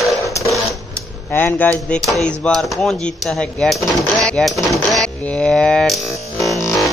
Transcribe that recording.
And guys देखते हैं इस बार कौन जीतता है। Get get get.